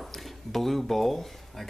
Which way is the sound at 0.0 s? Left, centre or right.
Centre.